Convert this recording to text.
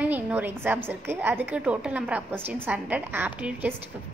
இன்னொரு எக்ஸாம்ஸ் இருக்குது. அதுக்கு total number of questions 100, aptitude test 50.